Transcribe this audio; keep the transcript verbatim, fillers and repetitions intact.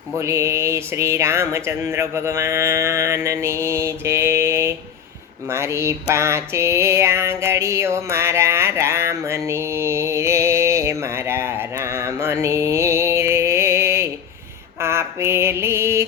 બોલે શ્રી રામચંદ્ર ભગવાનની જય. મારી પાંચે આંગળીઓ મારા રામની રે, મારા રામની રે, આપેલી.